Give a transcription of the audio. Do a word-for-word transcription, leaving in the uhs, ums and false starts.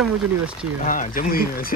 Jammu university है। हाँ, Jammu university.